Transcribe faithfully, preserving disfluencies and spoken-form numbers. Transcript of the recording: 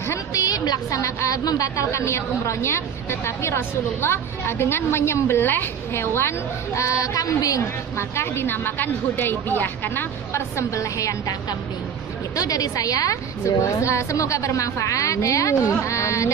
Berhenti melaksanakan, membatalkan niat umrohnya, tetapi Rasulullah dengan menyembelih hewan uh, kambing, maka dinamakan Hudaibiyah karena persembelihan dan kambing. Itu dari saya, Ya. Semoga bermanfaat. Amin. Ya. Uh,